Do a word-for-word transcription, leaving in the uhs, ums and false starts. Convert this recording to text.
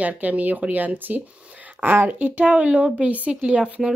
আর কি আমি ইয়ে করে আনছি। আর এটা হইলো বেসিকলি আপনার।